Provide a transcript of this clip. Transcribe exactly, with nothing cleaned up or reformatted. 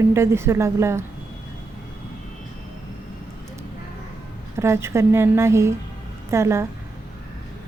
दिसू लागला. राजकन्यांनाही त्याला.